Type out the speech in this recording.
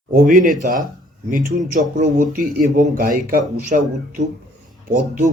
অভিনেতা মিঠুন চক্রবর্তী এবং গায়িকা উষা উত্থুপ পদ্ম।